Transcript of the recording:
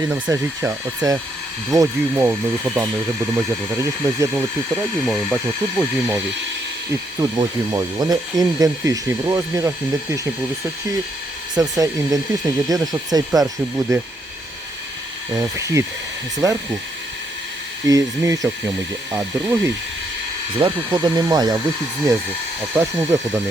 На все життя. Оце дводюймовими виходами вже будемо з'єднувати. Раніше ми з'єднували півтора дюймовими, бачимо, тут дводюймові і тут дводюймові. Вони ідентичні в розмірах, ідентичні по висоті, все ідентичне. Єдине, що цей перший буде вхід зверху і змійовичок в ньому є. А другий зверху входу немає, а вихід знизу. А в першому виходу немає.